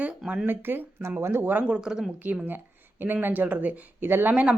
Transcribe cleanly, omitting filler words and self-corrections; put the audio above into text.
மண்ணுக்கு நம்ம வந்து உரம் கொடுக்கறது முக்கியமுங்க. என்னங்க நான் சொல்கிறது, இதெல்லாமே நம்ம.